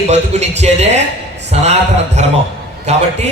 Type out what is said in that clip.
బతుకునిచ్చేదే సనాతన ధర్మం. కాబట్టి.